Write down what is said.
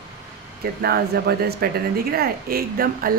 कितना ज़बरदस्त पैटर्न है, दिख रहा है एकदम अलग।